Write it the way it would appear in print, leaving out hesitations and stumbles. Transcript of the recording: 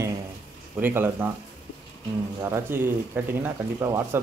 ஒரே கலர் தான். யாராச்சும் கேட்டிங்கன்னா கண்டிப்பாக வாட்ஸ்அப்.